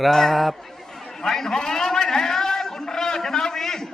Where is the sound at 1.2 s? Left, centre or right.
Centre.